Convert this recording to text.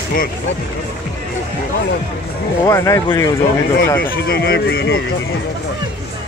Ovo je najbolji od ovih do sada. Ovo je do sada najbolje noge države.